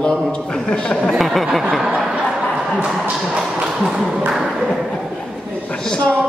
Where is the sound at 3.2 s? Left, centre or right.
Centre.